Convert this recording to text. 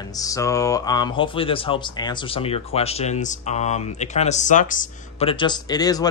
So hopefully this helps answer some of your questions. It kind of sucks, but it is what